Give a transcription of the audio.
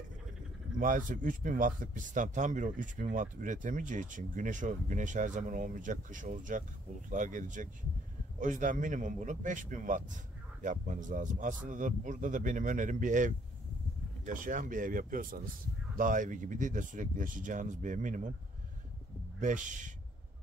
Maalesef 3000 wattlık bir sistem tam bir o 3000 watt üretemeyeceği için güneş her zaman olmayacak, kış olacak, bulutlar gelecek. O yüzden minimum bunu 5000 watt yapmanız lazım. Aslında da burada da benim önerim, bir ev, yaşayan bir ev yapıyorsanız, dağ evi gibi değil de sürekli yaşayacağınız bir ev, minimum 5.